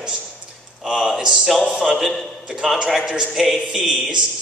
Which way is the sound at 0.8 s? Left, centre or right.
Centre.